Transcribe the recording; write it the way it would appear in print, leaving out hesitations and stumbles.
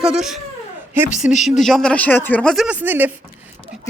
Dur. Hepsini şimdi camdan aşağı atıyorum. Hazır mısın Elif?